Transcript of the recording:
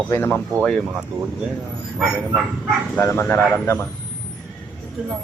Okay naman po kayo, mga tuhod niyo. Okay naman. Wala naman nararamdaman. Ito lang.